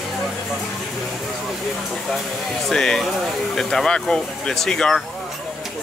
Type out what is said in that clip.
Este de tabaco, de cigar.